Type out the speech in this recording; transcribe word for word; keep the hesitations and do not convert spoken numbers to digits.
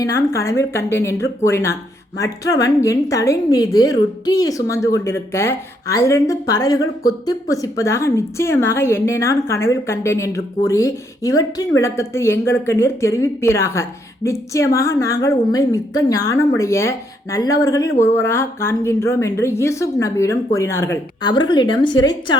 நான் கனவில் கண்டேன் என்று கூறினான். மற்றவன் என் தலையின் மீது ரொட்டியை சுமந்து கொண்டிருக்க அதிலிருந்து பறவைகள் கொத்தி புசிப்பதாக நிச்சயமாக என்னை நான் கனவில் கண்டேன் என்று கூறி, இவற்றின் விளக்கத்தை எங்களுக்கு நீர் தெரிவிப்பீராக. நிச்சயமாக நாங்கள் உம்மை மிக்க ஞானமுடைய நல்லவர்களில் ஒருவராக காண்கின்றோம் என்று யூசுப் நபியிடம் கூறினார்கள். அவர்களிடம் சிறைச்சாலை.